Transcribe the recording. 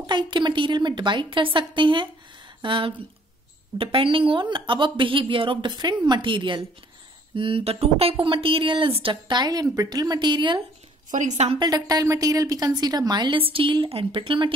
Type के material में divide कर सकते हैं depending on above behaviour of different material. The two type of material is ductile and brittle material. For example, ductile material we consider mild steel and brittle material.